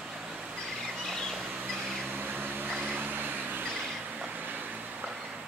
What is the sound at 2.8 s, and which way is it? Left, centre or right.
Vehicle, right.